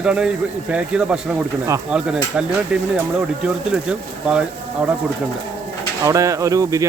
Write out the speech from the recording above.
ഇതാണ് ഈ പാക്ക് ചെയ്ത ഭക്ഷണം കൊടുക്കുന്നത് ആൾക്കാരെ. കല്യാണ ടീമിന് നമ്മൾ ഓഡിറ്റോറിയത്തിൽ വെച്ച് അവിടെ കൊടുക്കുന്നുണ്ട്. അവിടെ ഒരു ബിരിയാണി.